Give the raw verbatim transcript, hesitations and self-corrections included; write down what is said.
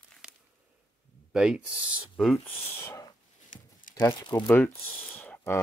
Bates boots, tactical boots.